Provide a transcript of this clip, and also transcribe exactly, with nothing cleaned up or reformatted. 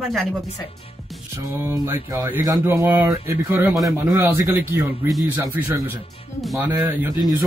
জানিব বিচাৰিম। চ' লাইক এই গানটো আমাৰ এই বিষয়ৰে, মানে মানুহে আজিকালি কি হ'ল, গ্ৰীডি, চেলফিছ হৈ গৈছে, মানে সিহঁতি নিজৰ।